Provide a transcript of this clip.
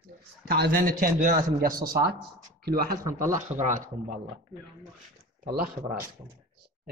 تعال ذن التندونات مقصصات، كل واحد خلينا نطلع خبراتكم بالله. يا الله. طلع خبراتكم.